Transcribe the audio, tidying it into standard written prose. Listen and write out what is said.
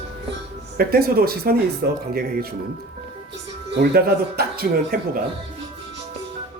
백댄서도 시선이 있어 관객에게 주는, 놀다가도 딱 주는 템포감.